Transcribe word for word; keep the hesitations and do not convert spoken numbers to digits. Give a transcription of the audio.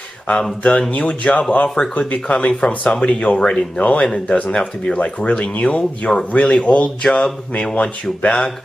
Um, the new job offer could be coming from somebody you already know, and it doesn't have to be like really new. Your really old job may want you back.